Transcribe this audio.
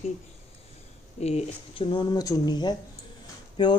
ये चुनौन में चुन्नी है, प्योर।